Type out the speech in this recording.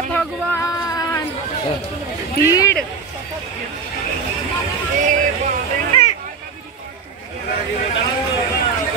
भगवान, भीड़।